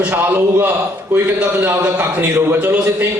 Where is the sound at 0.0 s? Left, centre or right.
Right.